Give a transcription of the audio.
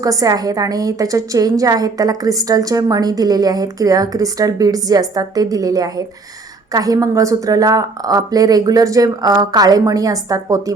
कसे आहेत आणि त्याच्या चेन जे आहेत त्याला क्रिस्टलचे मणी दिलेले आहेत, क्रिस्टल बीड्स जे असतात ते दिलेले आहेत. काही मंगळसूत्राला आपले रेग्युलर जे काळे मणी असतात पोती.